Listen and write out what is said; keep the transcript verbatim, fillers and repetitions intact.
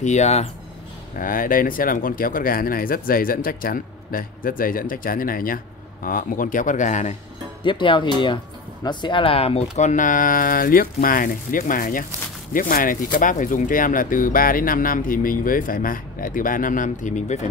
Thì à, đấy, đây nó sẽ là một con kéo cắt gà như này, rất dày dẫn chắc chắn. Đây, rất dày dẫn chắc chắn như này nhá. Đó, một con kéo cắt gà này. Tiếp theo thì nó sẽ là một con uh, liếc mài này, liếc mài nhá. Liếc mài này thì các bác phải dùng cho em là từ ba đến năm năm thì mình mới phải mài. Đấy, từ ba đến năm năm thì mình mới phải.